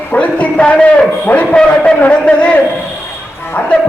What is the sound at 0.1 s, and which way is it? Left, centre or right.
Speech, left.